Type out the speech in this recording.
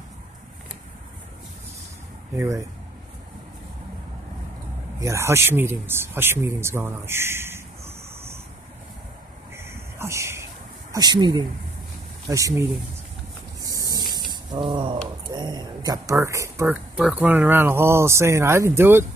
Anyway, you got hush meetings going on. Shh. Hush. Hush meeting. Hush meetings. Oh, damn. We got Burke running around the hall saying, I didn't do it.